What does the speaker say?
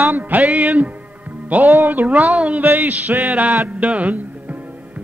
I'm paying for the wrong they said I'd done.